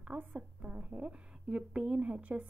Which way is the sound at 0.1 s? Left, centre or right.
Right.